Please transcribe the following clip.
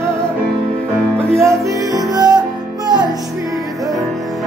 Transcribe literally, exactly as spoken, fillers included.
Pedi a vida, mais vida.